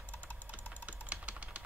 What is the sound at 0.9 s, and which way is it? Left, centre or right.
Typing, right.